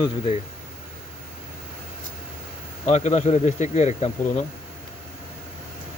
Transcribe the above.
Vidayı. Arkadan şöyle destekleyerekten pulunu.